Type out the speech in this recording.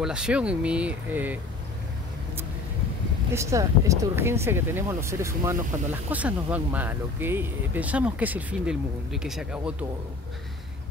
Colación en mí esta urgencia que tenemos los seres humanos cuando las cosas nos van mal, ¿ok? Pensamos que es el fin del mundo y que se acabó todo.